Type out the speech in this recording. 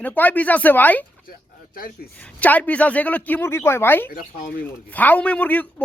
কয় পিস আছে ভাই? 4 পিস। 4 পিস আছে। এগুলো কি মুরগি কয় ভাই? এটা ফাউমি মুরগি। ফাউমি মুরগি।